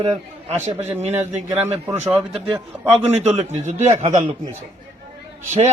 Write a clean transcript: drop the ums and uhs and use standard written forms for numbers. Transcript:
আশেপাশে মিনাজদি গ্রামের পৌরসভার ভিতর দিয়ে অগণিত লোক নিয়েছে, 2-1 হাজার লোক নিয়েছে। সে।